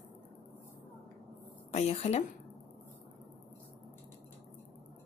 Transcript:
Поехали.